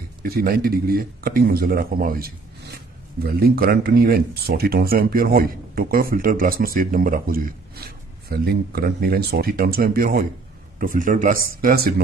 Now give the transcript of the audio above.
તેથી 90 ડિગ્રીએ cutting nozzle રાખવામાં આવે છે. વેલ્ડિંગ કરંટની રેન્જ 100થી 300 એમ્પિયર હોય તો કયો ફિલ્ટર ગ્લાસનો શેડ નંબર રાખવો જોઈએ? વેલ્ડિંગ કરંટની રેન્જ 100થી 300 એમ્પિયર હોય તો ફિલ્ટર ગ્લાસ કયા શેડનો?